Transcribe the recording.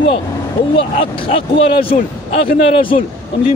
هو أقوى رجل، أغنى رجل.